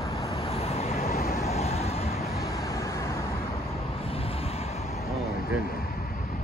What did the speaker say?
Oh my goodness.